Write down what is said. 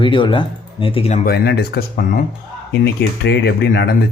வீடியோவில் நேற்றுக்கு நம்ம என்ன டிஸ்கஸ் பண்ணோம், இன்றைக்கி ட்ரேட் எப்படி நடந்துச்சு.